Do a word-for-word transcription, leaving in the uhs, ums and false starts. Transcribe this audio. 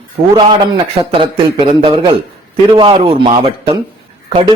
பூராடம் நட்சத்திரத்தில் பிறந்தவர்கள் திருவாரூர் மாவட்டம் கடு.